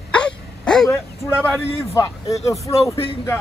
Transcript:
Tulaba river eflowinga.